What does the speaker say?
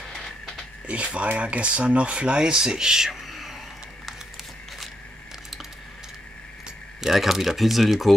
Ich war ja gestern noch fleißig. Ja, ich habe wieder Pinsel gekauft.